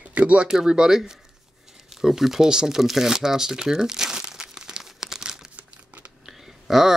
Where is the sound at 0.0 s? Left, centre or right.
Right.